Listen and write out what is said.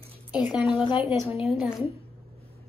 It's going to look like this when you're done.